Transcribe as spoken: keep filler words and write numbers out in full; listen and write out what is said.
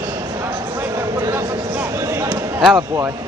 Attaboy.